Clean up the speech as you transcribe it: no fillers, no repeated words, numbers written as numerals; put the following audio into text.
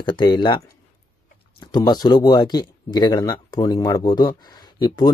ಅವಶ್ಯಕತೆ ಇಲ್ಲ. ತುಂಬ ಸುಲಭವಾಗಿ ಗಿಡಗಳನ್ನು ಪ್ರೂನಿಂಗ್ ಮಾಡ್ಬೋದು. ಈ.